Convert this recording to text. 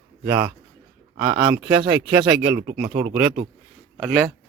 જા, આમ ખેંચાઈ ખેંચાઈ ગયેલું ટૂંકમાં થોડુંક રહેતું એટલે.